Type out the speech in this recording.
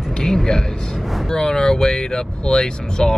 Game, guys. We're on our way to play some softball.